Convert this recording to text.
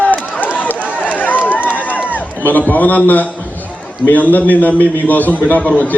మన పవన్ అన్న మీ అందరినీ నమ్మి మీకోసం పిఠాపురం వచ్చేసారు.